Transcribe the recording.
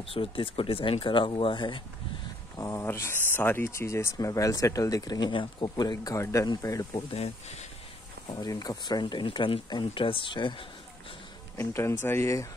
खूबसूरती इसको डिज़ाइन करा हुआ है और सारी चीज़ें इसमें वेल सेटल दिख रही हैं आपको। पूरे गार्डन, पेड़ पौधे और इनका फ्रंट एंट्रेंस है ये।